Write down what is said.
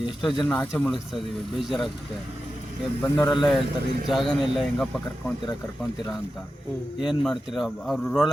ಎಷ್ಟೋ ಜನ ಆಚೆ ಮುಳುಗಿಸ್ತಾ ಇದೀವಿ, ಬೇಜಾರಾಗುತ್ತೆ. ಬಂದವರೆಲ್ಲ ಹೇಳ್ತಾರೆ, ಇಲ್ಲಿ ಜಾಗನೇ ಇಲ್ಲ, ಹೆಂಗಪ್ಪ ಕರ್ಕೊಂತೀರಾ ಕರ್ಕೊಂತೀರಾ ಅಂತ. ಏನು ಮಾಡ್ತೀರಾ ಅವ್ರು ರೋಡ.